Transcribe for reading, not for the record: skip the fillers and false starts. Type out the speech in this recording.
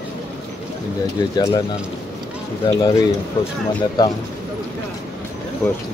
Ini aja jalanan sudah lari enforcement datang. Enforcement.